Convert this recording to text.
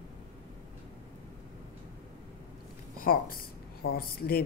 Horse. Horse lives.